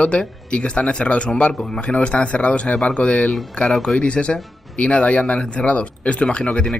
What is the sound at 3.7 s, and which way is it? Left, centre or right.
Speech, centre.